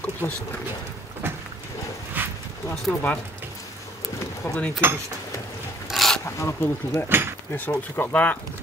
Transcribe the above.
Couple of... That's not bad. Probably need to just pack that up a little bit. Yeah, so once we've got that,